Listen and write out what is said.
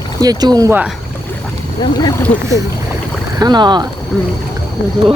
Yie jung mbuo. Hnangv nor.